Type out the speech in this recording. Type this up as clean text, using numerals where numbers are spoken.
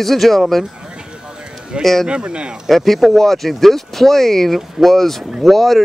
And gentlemen, and people watching, this plane was wadded.